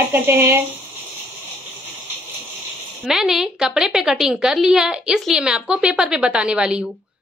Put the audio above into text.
करते हैं। मैंने कपड़े पे कटिंग कर ली है, इसलिए मैं आपको पेपर पे बताने वाली हूँ।